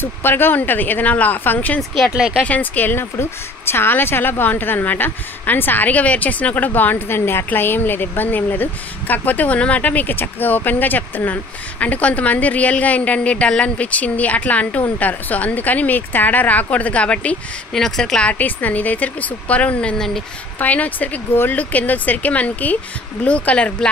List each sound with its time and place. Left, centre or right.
0.0 s a woman's voice: left
2.1 s speech: centre
2.4 s a woman's voice: left
17.7 s speech: centre
18.3 s a woman's voice: left